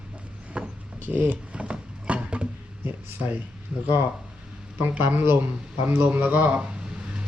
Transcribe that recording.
โอเค อ่ะเนี่ยใส่แล้วก็ ต้องปั๊มลม ปั๊มลมแล้วก็